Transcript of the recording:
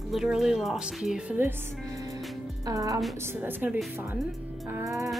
Literally last year for this. So that's gonna be fun.